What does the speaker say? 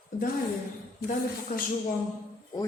Далі покажу вам.